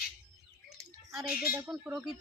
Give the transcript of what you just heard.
আর এই যে দেখুন প্রকৃতি।